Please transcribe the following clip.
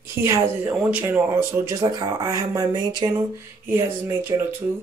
He has his own channel also, just like how I have my main channel, he has his main channel too.